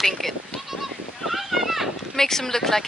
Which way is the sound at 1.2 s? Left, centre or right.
Centre.